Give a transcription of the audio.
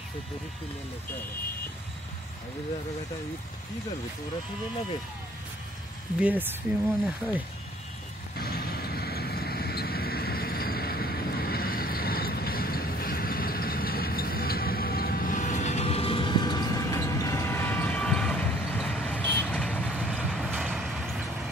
কি করবি তোরা? তুলে নেবে। বিএসপি মনে হয়।